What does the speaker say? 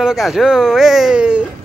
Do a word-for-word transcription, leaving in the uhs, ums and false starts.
Do caju, ei!